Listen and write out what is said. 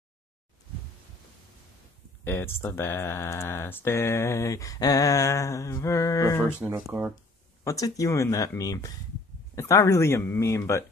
It's the best day ever. Reverse Noodle card. What's with you in that meme? It's not really a meme, but.